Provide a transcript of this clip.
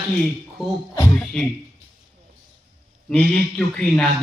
খুব খুশি, নিজের চোখে না।